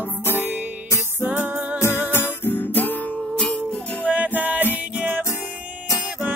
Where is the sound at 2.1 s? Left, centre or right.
Left.